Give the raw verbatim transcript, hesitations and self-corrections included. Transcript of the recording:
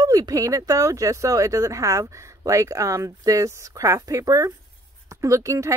Probably paint it though, just so it doesn't have like um this craft paper looking type.